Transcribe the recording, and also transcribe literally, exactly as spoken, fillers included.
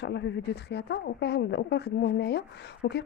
شاء الله في فيديو الخياطة. وكنخدموا هنايا. وكي.